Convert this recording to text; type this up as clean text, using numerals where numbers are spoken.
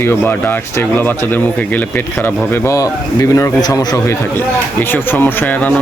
বা ডাক্স এগুলো বাচ্চাদের মুখে গেলে পেট খারাপ হবে বা বিভিন্ন রকম সমস্যা হয়ে থাকে। এইসব সমস্যা এড়ানোর।